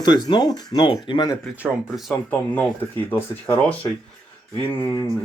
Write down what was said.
Тобто ноут, і в мене причому при всьому тому ноут такий досить хороший. Він.